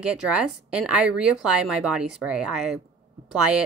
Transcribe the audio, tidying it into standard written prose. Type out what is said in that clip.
Get dressed and I reapply my body spray. I apply it.